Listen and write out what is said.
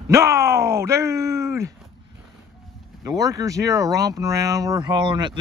No, dude! The workers here are romping around. We're hollering at